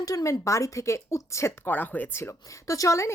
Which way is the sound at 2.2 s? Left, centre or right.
Left.